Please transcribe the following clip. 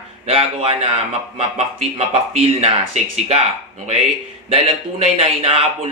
Nagagawa na mapa-feel na sexy ka. Okay? Dahil ang tunay na hinahabol